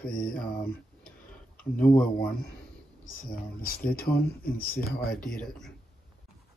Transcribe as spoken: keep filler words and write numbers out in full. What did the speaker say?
A um, newer one. So let's stay tuned and see how I did it.